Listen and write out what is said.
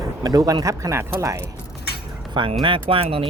มาดูกันครับขนาดเท่าไหร่ ฝั่งหน้ากว้างตรงนี้